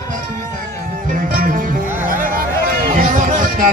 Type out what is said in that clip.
চমৎকার।